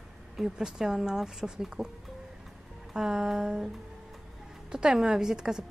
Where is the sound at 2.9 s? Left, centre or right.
Centre.